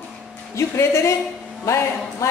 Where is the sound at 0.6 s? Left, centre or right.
Left.